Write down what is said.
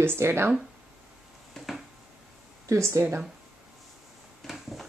Do a stare down. Do a stare down.